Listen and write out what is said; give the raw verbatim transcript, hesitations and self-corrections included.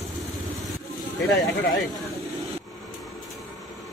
ଏଇଟା ଆଠଟା।